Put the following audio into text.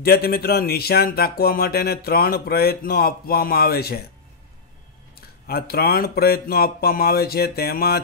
વિદ્યાર્થી મિત્રો, નિશાન તાકવા માટેને ત્રણ પ્રયત્નો આપવામાં આવે છે. આ ત્રણ પ્રયત્નો આપવામાં આવે છે, તેમાં.